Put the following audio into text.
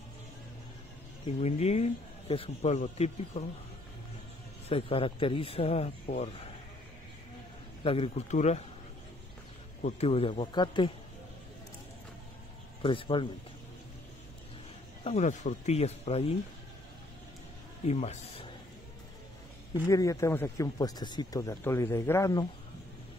Tingüindín, que es un pueblo típico, se caracteriza por la agricultura, cultivo de aguacate, principalmente. Algunas frutillas por ahí y más. Y mire, ya tenemos aquí un puestecito de atole de grano.